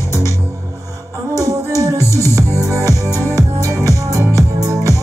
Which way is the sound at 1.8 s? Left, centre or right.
Right.